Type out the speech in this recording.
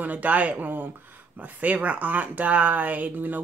A diet wrong. My favorite aunt died. You know,